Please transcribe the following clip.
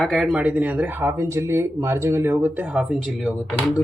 ಯಾಕೆ ಆ್ಯಡ್ ಮಾಡಿದ್ದೀನಿ ಅಂದರೆ ಹಾಫ್ ಇಂಚ್ ಇಲ್ಲಿ ಮಾರ್ಜಿನಲ್ಲಿ ಹೋಗುತ್ತೆ, ಹಾಫ್ ಇಂಚ್ ಇಲ್ಲಿ ಹೋಗುತ್ತೆ. ನಿಮ್ಮದು.